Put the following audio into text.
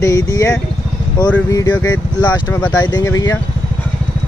दे ही दी है और वीडियो के लास्ट में बताई देंगे भैया।